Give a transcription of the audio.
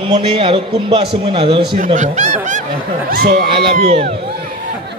মণি আৰু কোনোবা আছে মই নাজানো, চিনি নাপাওঁ। So I love you all.